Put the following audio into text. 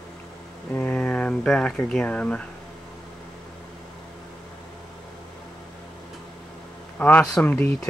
And back again. Awesome detail.